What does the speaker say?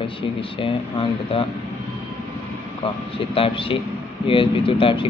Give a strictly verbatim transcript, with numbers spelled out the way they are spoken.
ꯁꯤꯒꯤꯁꯦ ꯑꯍꯥꯟꯕꯗ ꯀꯣ, ꯁꯤ type C, U S B to type C.